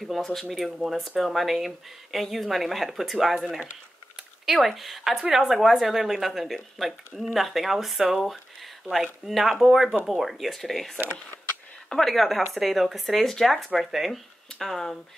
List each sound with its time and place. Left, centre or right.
0.0 s speech: centre